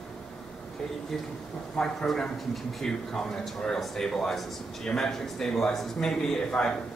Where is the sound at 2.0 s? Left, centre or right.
Centre.